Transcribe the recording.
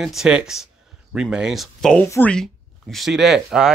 Text remains for free. You see that? All right.